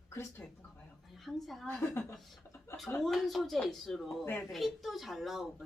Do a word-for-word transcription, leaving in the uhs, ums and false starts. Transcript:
그래서 더 예쁜가 봐요. 아니, 항상 좋은 소재일수록 네네. 핏도 잘 나오고.